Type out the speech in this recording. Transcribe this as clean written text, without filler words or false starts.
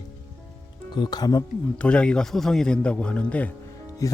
그 가마 도자기가 소성이 된다고 하는데 이.